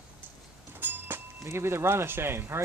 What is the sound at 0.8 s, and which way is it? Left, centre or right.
Vehicle, right.